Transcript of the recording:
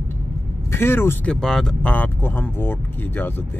फिर उसके बाद आपको हम वोट की इजाज़त दें।